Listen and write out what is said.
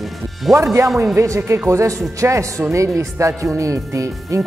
Guardiamo invece che cos'è successo negli Stati Uniti. In